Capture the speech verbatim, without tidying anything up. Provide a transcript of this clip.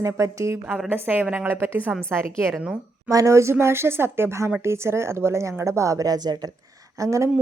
പറ്റി അവരുടെ സേവനങ്ങളെ പറ്റി സംസാരിക്കുകയായിരുന്നു. മനോജ് മാഷ്, സത്യഭാമ ടീച്ചർ, അതുപോലെ ഞങ്ങളുടെ ബാബുരാജേട്ടൻ, അങ്ങനെ.